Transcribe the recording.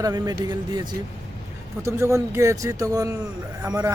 আমি মেডিকেল দিয়েছি। প্রথম যখন গিয়েছি তখন আমার।